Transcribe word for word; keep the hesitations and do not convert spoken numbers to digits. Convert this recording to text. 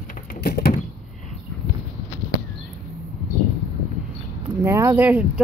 Now they're